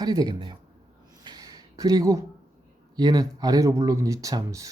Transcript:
8이 되겠네요. 그리고 얘는 아래로 볼록인 2차 함수.